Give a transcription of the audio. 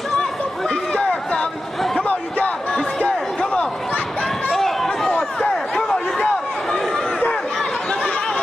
He's scared, Tommy. Come on, you got it. He's scared. Come on. This boy's scared. Come on, you got it. Get it.